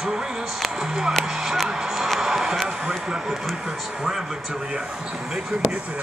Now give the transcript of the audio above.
Arenas. What a shot! The fast break left the defense scrambling to react, and they couldn't get to him.